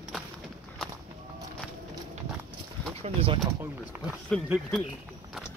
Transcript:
Which one is like a homeless person living in?